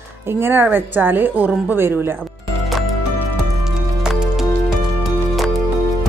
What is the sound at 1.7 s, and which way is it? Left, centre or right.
Speech, right.